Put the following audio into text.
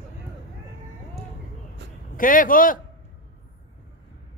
오케이, good!